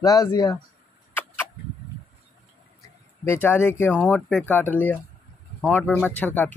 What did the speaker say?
राजिया बेचारे के होंठ पे काट लिया, होंठ पे मच्छर काट।